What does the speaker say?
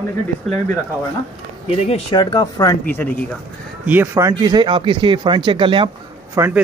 देखिए डिस्प्ले में भी रखा हुआ है ना। ये देखिए शर्ट का फ्रंट पीस है, देखिएगा ये फ्रंट पीस है। आपकी इसकी फ्रंट चेक कर लें आप, फ्रंट पे।